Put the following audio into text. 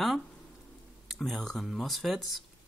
Mehreren MOSFETs.